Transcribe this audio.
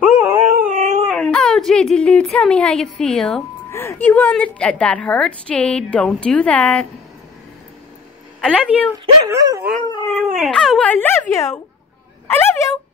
Oh, Jadey Lou, tell me how you feel. You on the... That hurts, Jade. Don't do that. I love you. Oh, I love you. I love you.